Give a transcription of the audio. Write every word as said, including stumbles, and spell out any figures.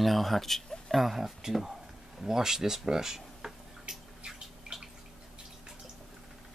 Now I'll have to, I'll have to wash this brush.